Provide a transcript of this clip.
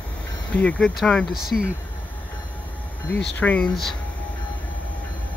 Be a good time to see these trains.